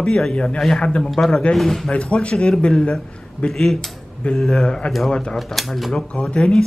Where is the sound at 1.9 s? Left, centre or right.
Left.